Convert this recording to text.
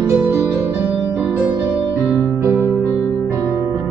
(no speech)